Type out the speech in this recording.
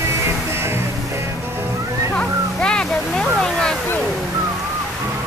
There, they're moving, I think.